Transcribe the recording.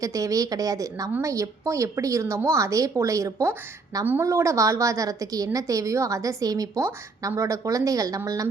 தேவையே கிடையாது. நம்ம எப்போ எப்படி இருந்தோமோ அதே போல் இருப்போம். நம்மளோட வாழ்வாதாரத்துக்கு என்ன தேவையோ அதை சேமிப்போம். நம்மளோட குழந்தைகள் நம்மளை நம்பி.